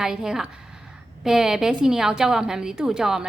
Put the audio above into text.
တွေထဲကဘယ်စီနီယာကိုကြောက်ရမှန်းမသိသူ့ကိုကြောက်ရမလား။